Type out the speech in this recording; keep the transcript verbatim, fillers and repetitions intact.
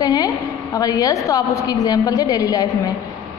हैं? अगर यस, तो आप उसकी एग्जांपल दें डेली लाइफ में।